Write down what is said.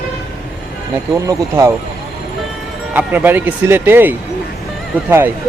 নাকি অন্য কোথাও? আপনার বাড়ি কি সিলেটেই? কোথায়?